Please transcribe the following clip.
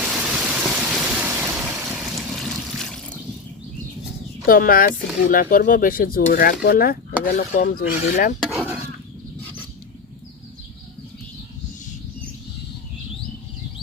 তো মাছ গুণা করব, বেশি জোল রাখবো না, এজন্য কম জোল দিলাম।